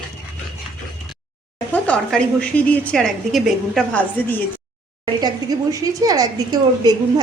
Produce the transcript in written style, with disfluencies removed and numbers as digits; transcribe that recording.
দেখো তরকারি বসিয়ে দিয়েছি, আর একদিকে বেগুনটা ভাজতে দিয়েছি। তরকারিটা একদিকে বসিয়েছি আর একদিকে ওর বেগুন।